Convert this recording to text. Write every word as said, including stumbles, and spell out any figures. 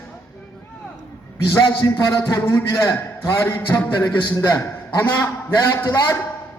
Bizans İmparatorluğu bile tarihi çöp tenekesinde. Ama ne yaptılar?